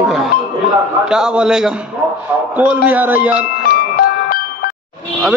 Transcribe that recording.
क्या बोलेगा, कोल भी आ रहा है यार।